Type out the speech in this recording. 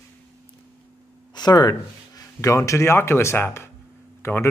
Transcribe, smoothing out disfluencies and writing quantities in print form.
Third, go into the Oculus app. Go into